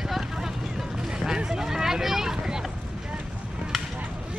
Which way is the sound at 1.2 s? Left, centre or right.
Centre.